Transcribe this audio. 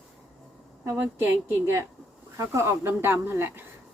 ถ้าว่าแกงกินก็เขาก็ออกดำๆหั่นแหละ